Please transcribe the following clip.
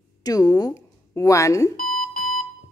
2, 1.